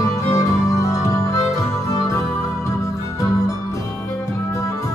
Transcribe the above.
(no speech)